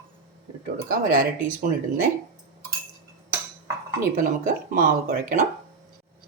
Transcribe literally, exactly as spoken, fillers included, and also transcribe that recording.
ഇട്ട് കൊടുക്കാം. ഒരു അര ടീസ്പൂൺ ഇടുന്നേ. ഇനിയിപ്പോൾ നമുക്ക് മാവ് കുഴയ്ക്കണം.